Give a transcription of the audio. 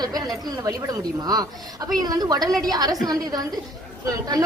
போய் அந்த இடத்துல வழிபட முடியுமா? அப்ப இது வந்து உடனடியாக அரசு வந்து இதை வந்து.